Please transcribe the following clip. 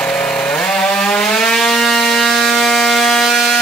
(no speech)